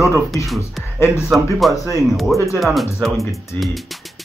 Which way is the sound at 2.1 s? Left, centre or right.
Centre.